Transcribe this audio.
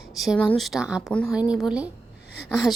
সে মানুষটা আপন হয়নি বলে।